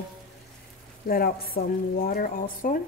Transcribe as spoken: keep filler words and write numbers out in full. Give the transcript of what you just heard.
Let out some water also.